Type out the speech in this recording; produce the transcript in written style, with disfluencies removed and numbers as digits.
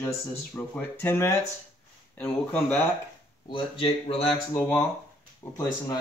Adjust this real quick. 10 minutes, and we'll come back. We'll let Jake relax a little while. We'll play some nice.